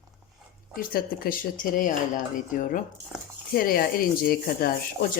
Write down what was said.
Bir tatlı kaşığı tereyağı ilave ediyorum. Tereyağı erinceye kadar ocağa.